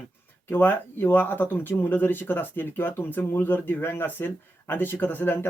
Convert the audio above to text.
किंवा किंवा आता तुमची मुलं जरी शिकत असतील किंवा तुमचं मूल जर दिव्यांग असेल आणि ते शिकत असेल आणि